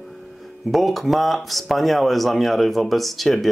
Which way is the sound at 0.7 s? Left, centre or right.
Centre.